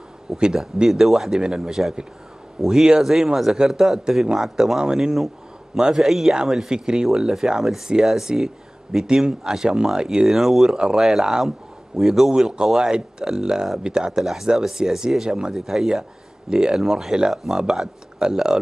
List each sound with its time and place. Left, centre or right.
0.4 s a man's voice: centre
6.7 s a man's voice: centre
14.2 s a man's voice: centre